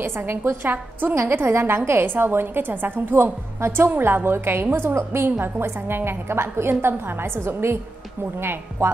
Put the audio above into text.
Sạc nhanh Quick Charge rút ngắn cái thời gian đáng kể so với những cái chuẩn sạc thông thường. Nói chung là với cái mức dung lượng pin và công nghệ sạc nhanh này thì các bạn cứ yên tâm thoải mái sử dụng đi, một ngày quá.